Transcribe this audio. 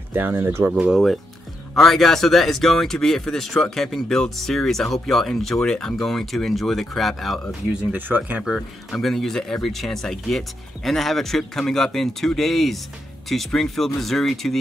Down in the drawer below it. Alright guys, so that is going to be it for this truck camping build series. I hope y'all enjoyed it. I'm going to enjoy the crap out of using the truck camper. I'm going to use it every chance I get. And I have a trip coming up in 2 days to Springfield, Missouri to the